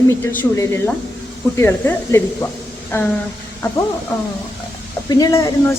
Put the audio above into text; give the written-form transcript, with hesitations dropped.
മിറ്റൽ ഷൂലയിലുള്ള കുട്ടികൾക്ക് ലഭിക്കുക. അപ്പോൾ പിന്നെയുള്ള കാര്യം എന്ന്.